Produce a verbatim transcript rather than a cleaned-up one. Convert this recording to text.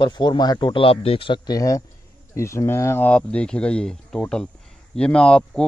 Pro forma है total, आप देख सकते हैं। इसमें आप देखिएगा ये टोटल, ये मैं आपको।